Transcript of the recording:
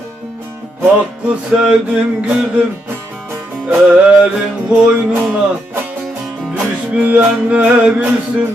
Hakkı sevdim girdim elin koynuna, düşmeyen ne bilsin.